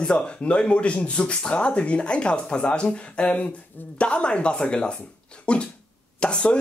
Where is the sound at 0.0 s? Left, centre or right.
Left.